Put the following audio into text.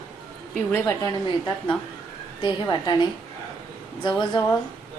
पिवळे वाटाणे मिळतात ना, ते हे वाटाणे जवळजवळ.